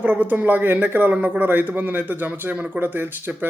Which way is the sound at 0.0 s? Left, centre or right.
Right.